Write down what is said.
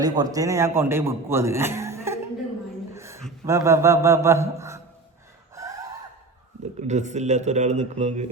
കുറച്ചേനെ ഞാൻ കൊണ്ടുപോയി വിൽക്കും അത്. ബാ ബാ ബാ ബാ ബാ. ഡ്രസ്സില്ലാത്ത ഒരാൾ നിൽക്കണമെങ്കിൽ.